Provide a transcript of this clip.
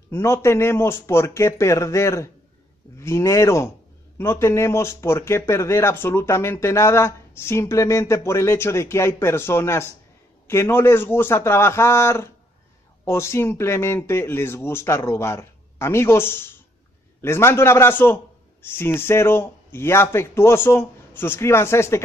No tenemos por qué perder dinero, no tenemos por qué perder absolutamente nada, simplemente por el hecho de que hay personas que no les gusta trabajar o simplemente les gusta robar. Amigos, les mando un abrazo sincero y afectuoso. Suscríbanse a este canal.